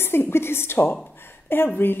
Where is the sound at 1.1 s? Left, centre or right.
Left.